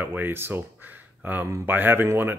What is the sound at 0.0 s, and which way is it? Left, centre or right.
Speech, right.